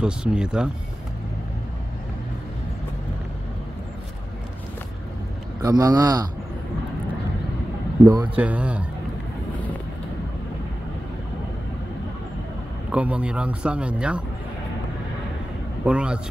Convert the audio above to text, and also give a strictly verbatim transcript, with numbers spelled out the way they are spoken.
좋습니다. 까망아, 너 어제 꺼멍이랑 싸맸냐? 오늘 아침.